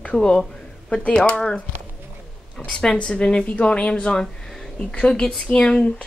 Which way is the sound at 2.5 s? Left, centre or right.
Centre.